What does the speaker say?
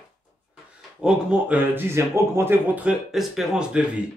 Dixième, augmentez votre espérance de vie.